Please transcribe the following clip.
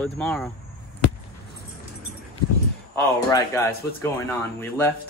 Tomorrow. All right, guys, what's going on? We left.